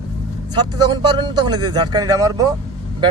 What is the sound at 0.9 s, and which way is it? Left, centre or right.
Speech, centre.